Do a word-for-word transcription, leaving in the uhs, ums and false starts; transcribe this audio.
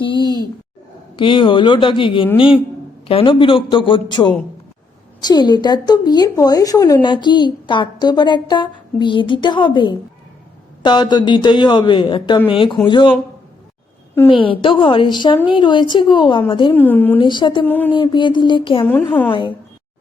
কি? কি হলোটা কি গিন্নি, কেন বিরক্ত করছো? ছেলেটার তো বিয়ের বয়স হলো নাকি, তার তো এবার একটা বিয়ে দিতে হবে। তা তো দিতেই হবে, একটা মেয়ে খোঁজো। মেয়ে তো ঘরের সামনেই রয়েছে গো, আমাদের মুনমুনের সাথে মোহনের বিয়ে দিলে কেমন হয়?